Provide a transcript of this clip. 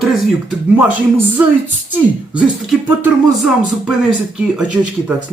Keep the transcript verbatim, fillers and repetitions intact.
Трезвів, так Маша йому: "Заєць, стій!" Заєць такий по тормозам зупинився, такі очочки так.